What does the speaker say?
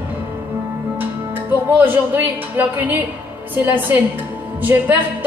Pour moi aujourd'hui, l'inconnu, c'est la scène. J'ai peur.